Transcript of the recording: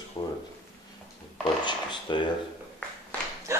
Происходит. Пальчики стоят.